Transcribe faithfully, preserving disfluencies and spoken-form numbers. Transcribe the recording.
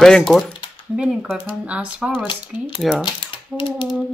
Bijenkorf. Bijenkorf van uh, Swarovski. Ja. Oo.